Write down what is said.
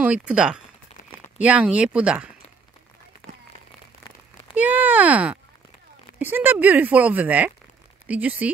이쁘다. 양 예쁘다. Yeah. Isn't that beautiful over there? Did you see?